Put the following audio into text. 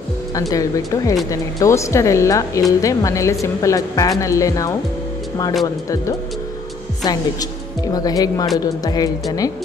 ಅಂತ ಹೇಳ್ಬಿಟ್ಟು ಹೇಳ್ತೇನೆ. ಟೋಸ್ಟರ್ ಎಲ್ಲ ಇಲ್ಲದೆ ಮನೇಲೆ ಸಿಂಪಲಾಗಿ ಪ್ಯಾನಲ್ಲೇ ನಾವು ಮಾಡುವಂಥದ್ದು ಸ್ಯಾಂಡ್ವಿಚ್. ಇವಾಗ ಹೇಗೆ ಮಾಡೋದು ಅಂತ ಹೇಳ್ತೇನೆ.